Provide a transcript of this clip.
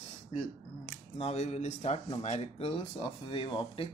Now we will start numericals of wave optics.